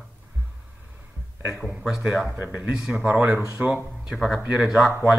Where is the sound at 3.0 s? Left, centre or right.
Right.